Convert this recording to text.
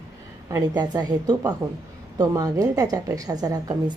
आणि त्याचा हेतू पाहून तो मागेल त्याच्यापेक्षा जरा कमीच.